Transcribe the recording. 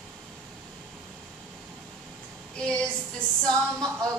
Is the sum of